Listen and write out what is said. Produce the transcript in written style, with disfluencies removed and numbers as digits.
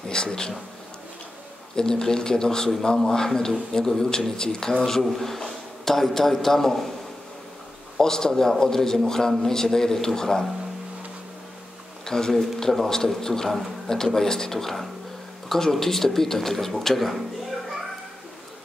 I slično. Jedne prilike došli su imamu Ahmedu, njegovi učenici, i kažu taj tamo ostavlja određenu hranu, neće da jede tu hranu. Kaže, treba ostaviti tu hranu, ne treba jesti tu hranu. Pa kaže, otiđite, pitajte ga zbog čega.